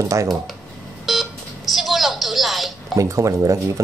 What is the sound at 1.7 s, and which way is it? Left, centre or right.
Television, centre.